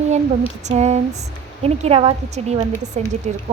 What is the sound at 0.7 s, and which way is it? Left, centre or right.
Speech, right.